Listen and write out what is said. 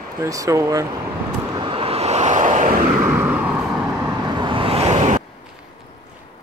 Det är så.